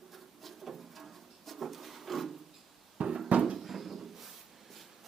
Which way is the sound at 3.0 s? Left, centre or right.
Right.